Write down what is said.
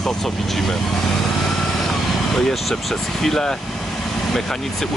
To, co widzimy. To jeszcze przez chwilę mechanicy.